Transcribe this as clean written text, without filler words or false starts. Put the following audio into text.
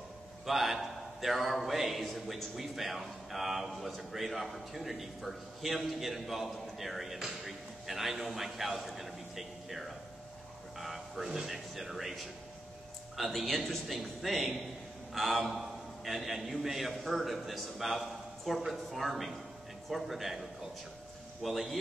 But there are ways in which we found was a great opportunity for him to get involved in the dairy industry, and I know my cows are going to be taken care of for the next generation. The interesting thing, and you may have heard of this about corporate farming and corporate agriculture. Well, a year